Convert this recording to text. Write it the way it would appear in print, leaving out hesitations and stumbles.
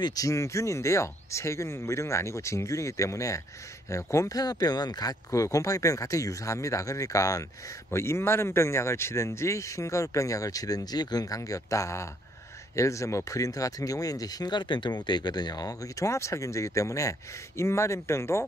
진균인데요. 세균 뭐 이런 건 아니고 진균이기 때문에 곰팡이병은 곰팡이병은 같이 유사합니다. 그러니까 뭐 잎마름병 약을 치든지 흰가루병 약을 치든지 그건 관계없다. 예를 들어서 뭐 프린터 같은 경우에 이제 흰가루병 등록되어 있거든요. 그게 종합살균제이기 때문에 잎마름병도